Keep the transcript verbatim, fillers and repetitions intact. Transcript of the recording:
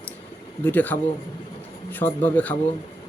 দুইটা খাবো, সৎভাবে খাবো।